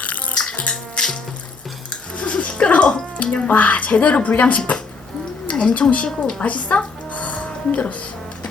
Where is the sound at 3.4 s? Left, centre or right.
Left.